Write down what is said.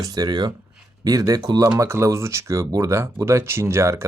Gösteriyor. Bir de kullanma kılavuzu çıkıyor burada. Bu da Çince arkadaşlar.